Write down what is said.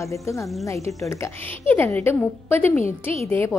ഭാഗത്ത് നന്നായിട്ട് ഇട്ട് കൊടുക്കുക. ഇതെന്നിട്ട് 30 മിനിറ്റ് ഇതേപോലെ.